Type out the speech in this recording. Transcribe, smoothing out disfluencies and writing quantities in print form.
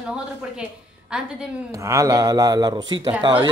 Nosotros porque antes de... Ah, la Rosita estaba bien.